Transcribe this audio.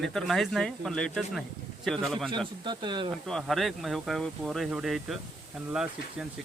तर नाहीच नाही, पण लाईटच नाही झालं बंद. सुद्धा तयार. तो हरेक हे काय पोरं एवढे आहेत, त्यांना शिक्षण.